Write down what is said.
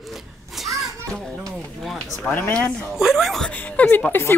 Don't know. You want Spider-Man? What do I want? I mean, if you